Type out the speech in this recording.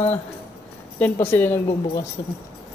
10 pa sila nagbubukas.